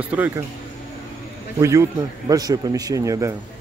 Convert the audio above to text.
Стройка. Уютно. Большое помещение, да.